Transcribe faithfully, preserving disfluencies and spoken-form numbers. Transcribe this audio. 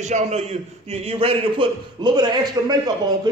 Y'all know you, you, you're ready to put a little bit of extra makeup on 'cause